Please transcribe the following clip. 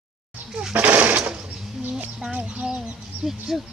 នេះដៃហែងនេះ។